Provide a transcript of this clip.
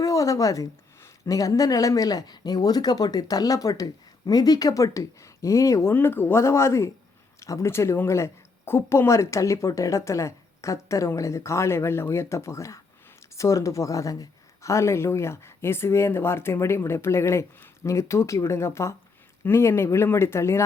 உதவாது. நீங்கள் அந்த நிலைமையில் நீங்கள் ஒதுக்கப்பட்டு, தள்ளப்பட்டு, மிதிக்கப்பட்டு, இனி ஒன்றுக்கு உதவாது அப்படின்னு சொல்லி உங்களை குப்பை மாதிரி தள்ளி போட்ட இடத்துல கர்த்தர் உங்களை இந்த காலை வெள்ள உயர்த்த போகிறார். சோர்ந்து போகாதங்க. ஹல்லேலூயா. இயேசுவே, அந்த வார்த்தையின்படி உங்களுடைய பிள்ளைகளை நீங்கள் தூக்கி விடுங்கப்பா. நீ என்னை விழும்படி தள்ளினா.